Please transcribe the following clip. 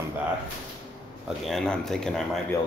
Back again. I'm thinking I might be able